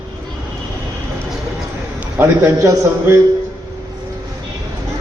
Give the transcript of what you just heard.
आणि त्यांच्या समवेत.